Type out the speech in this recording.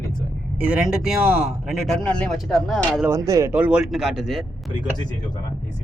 இது ரெண்டுத்தையும் ரெண்டு டெர்மினல்லையும் வச்சுட்டாருன்னா அதில் வந்து 12 வோல்ட்னு காட்டுது. फ्रीक्वेंसी चेंज होता ना AC.